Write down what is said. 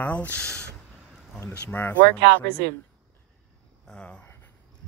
Miles on this marathon. Workout resumed.